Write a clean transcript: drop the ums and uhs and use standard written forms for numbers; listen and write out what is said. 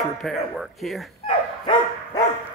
Repair work here.